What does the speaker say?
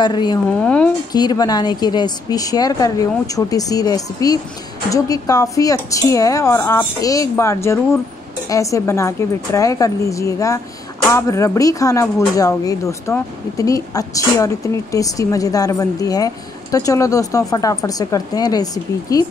कर रही हूँ खीर बनाने की रेसिपी शेयर कर रही हूँ, छोटी सी रेसिपी जो कि काफ़ी अच्छी है और आप एक बार ज़रूर ऐसे बना के भी ट्राई कर लीजिएगा। आप रबड़ी खाना भूल जाओगे दोस्तों, इतनी अच्छी और इतनी टेस्टी मज़ेदार बनती है। तो चलो दोस्तों फटाफट से करते हैं रेसिपी की।